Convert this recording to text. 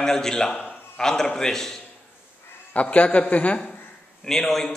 వరంగల్ జిల్లా, ఆంధ్రప్రదేశ్. आप क्या करते हैं? నేను.